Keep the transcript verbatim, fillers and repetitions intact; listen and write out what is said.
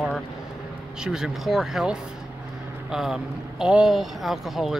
She was in poor health. Um, all alcoholism.